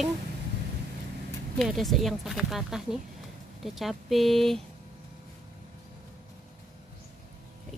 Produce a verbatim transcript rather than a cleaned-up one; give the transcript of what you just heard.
Ini ada yang sampai patah nih. Ada cabai. Kayak